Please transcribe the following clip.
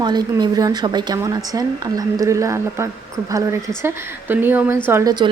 আলাইকুম এভরিওয়ান, সবাই কেমন আছেন? আলহামদুলিল্লাহ, আল্লাহ পাক খুব ভালো রেখেছে। তো নিউ ওমেন্স ওয়ার্ল্ডে চলে।